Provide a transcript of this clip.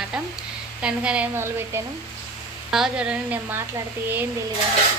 కనుకనే మొదలుపెట్టాను. బాగా చూడండి, నేను మాట్లాడితే ఏం తెలియదు అన్నట్టు.